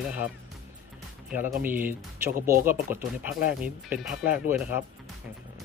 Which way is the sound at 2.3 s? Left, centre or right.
Right.